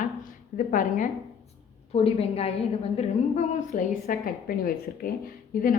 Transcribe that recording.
இது பாருங்கள், பொடி வெங்காயம். இது வந்து ரொம்பவும் ஸ்லைஸாக கட் பண்ணி வச்சுருக்கேன். இது.